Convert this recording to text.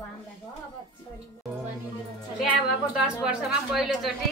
बिहा भएको 10 वर्षमा पहिलोचोटि।